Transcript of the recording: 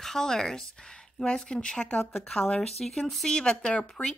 colors. You guys can check out the colors. So you can see that they're